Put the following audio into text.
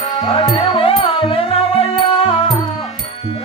నీవు వినవయ్యా.